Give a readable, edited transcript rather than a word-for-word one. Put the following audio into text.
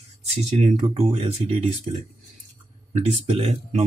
16:2 LCD display.